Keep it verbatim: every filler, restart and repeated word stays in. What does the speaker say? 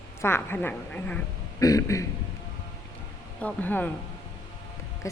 ฝาผนังนะคะ รอบห้อง